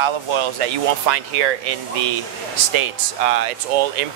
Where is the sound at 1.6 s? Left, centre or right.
Right.